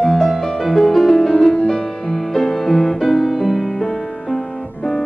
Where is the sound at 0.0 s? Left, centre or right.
Centre.